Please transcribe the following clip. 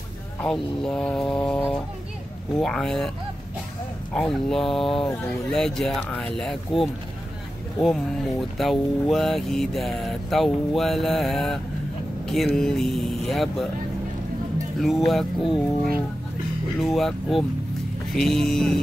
Allahu laja'alakum ummatan wahidatan walakin liyabluwakum fi.